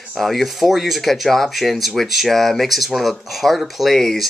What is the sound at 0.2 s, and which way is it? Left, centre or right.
Speech, centre.